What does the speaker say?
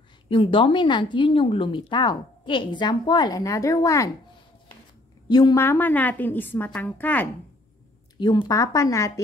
Yung dominant, yun yung lumitaw. Okay, example, another one. Yung mama natin is matangkad. Yung papa natin